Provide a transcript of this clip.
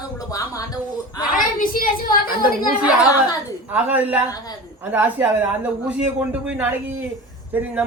உள்ள ஆமா, அந்த ஊசி ஆகாது. ஆகாது இல்ல? ஆகாது. அந்த ஆசி ஆகாது. அந்த ஊசியை கொண்டு போய் நாளைக்கு சரி.